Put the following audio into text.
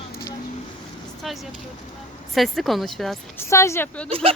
Staj yapıyordum ben. Sesli konuş biraz. Staj yapıyordum.